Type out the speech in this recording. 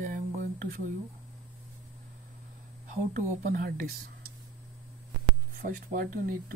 I am going to show you how to open hard disk. First, what you need to